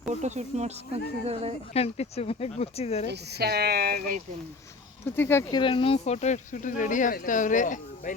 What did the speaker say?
Photo shoot ಮಾಡಿಸ್ಕೊಂತಿದ್ದಾಳೆ. Aunty ಸುಮ್ಮನೆ ಕೂತಿದ್ದಾರೆ. Krithika, Kiran photo shoot ready ಆಗ್ತಾವ್ರೆ.